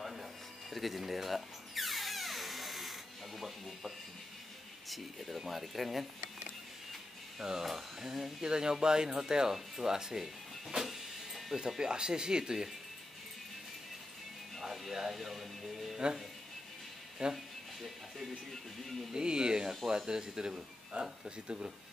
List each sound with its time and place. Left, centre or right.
0.1 s music: centre
4.8 s speech: centre
7.6 s speech: centre
8.5 s speech: right
10.8 s printer: centre
11.8 s speech: right
14.6 s speech: centre
17.2 s speech: right
19.1 s speech: right